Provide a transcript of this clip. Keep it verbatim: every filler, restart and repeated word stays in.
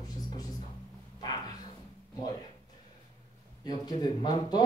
Wszystko, wszystko. Pach, moje. I od kiedy mam to,